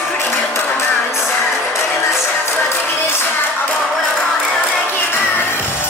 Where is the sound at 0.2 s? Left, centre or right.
Left.